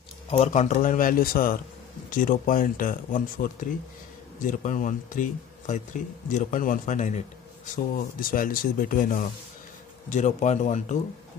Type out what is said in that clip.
Our control line values are 0.143, 0.1353, 0.1598. So this values is between 0.1 to